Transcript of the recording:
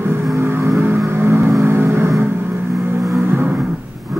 (no speech)